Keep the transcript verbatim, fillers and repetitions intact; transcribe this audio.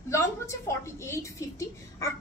Long হচ্ছে forty eight fifty.